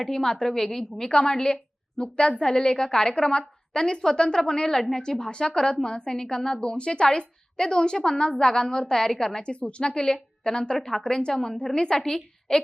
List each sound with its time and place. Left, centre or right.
0.0 s a woman's voice: centre
10.8 s a woman's voice: centre
11.0 s a woman's voice: centre